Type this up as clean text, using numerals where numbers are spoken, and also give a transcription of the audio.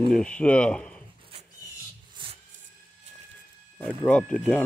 This, I dropped it down.